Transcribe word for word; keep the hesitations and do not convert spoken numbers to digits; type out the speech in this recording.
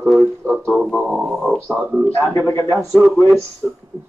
attorno allo stadio. Eh, anche perché abbiamo solo questo.